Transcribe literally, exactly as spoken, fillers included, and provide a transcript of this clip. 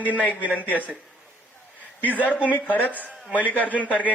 गांधींना एक विनंती असेल की जर तुम्ही खरंच मल्लिकार्जुन खरगे.